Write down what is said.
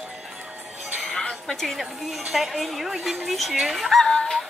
Macam nak pergi Thai ni, pergi Malaysia.